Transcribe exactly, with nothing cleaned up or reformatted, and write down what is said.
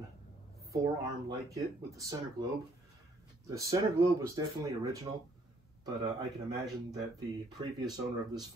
Four-arm light kit with the center globe. The center globe was definitely original, but uh, I can imagine that the previous owner of this